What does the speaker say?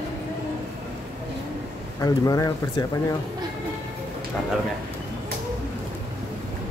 El, gimana El persiapannya El? Dalam ya.